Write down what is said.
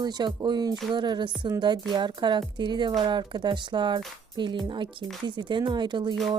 Ayrılacak oyuncular arasında diğer karakteri de var arkadaşlar. Pelin Akil diziden ayrılıyor.